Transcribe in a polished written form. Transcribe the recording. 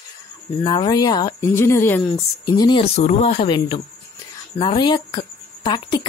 நிறையா இன்ஜினியர்ஸ் உருவாக வேண்டும். நிறைய ப்ராக்டிக்கல்.